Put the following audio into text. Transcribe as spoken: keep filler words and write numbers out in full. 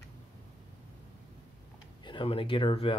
And I'm gonna get our value.